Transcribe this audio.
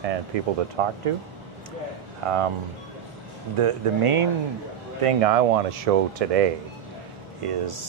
and people to talk to. The main thing I want to show today is